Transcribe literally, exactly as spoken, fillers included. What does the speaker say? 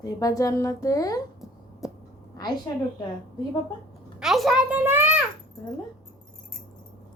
এবার জান্নাতে আইশ্যাডোটা দেখি বাবা। আইশ্যাডো না। তাহলে।